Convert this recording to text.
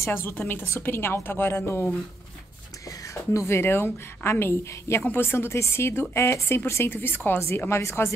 Esse azul também tá super em alta agora no verão, amei. E a composição do tecido é 100% viscose, é uma viscose.